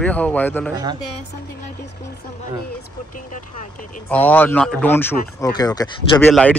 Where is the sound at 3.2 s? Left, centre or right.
Left.